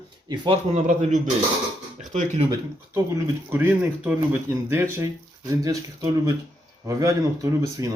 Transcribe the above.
І фарш можна брати любий. Хто який любить. Хто любить куриний, хто любить індичий, з індички, хто любить говядину, хто любить свину.